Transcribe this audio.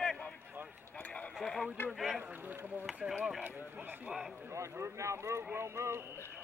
Jeff, how we doing, man? I'm gonna come over and say hello. All right, move now, move, Will, move.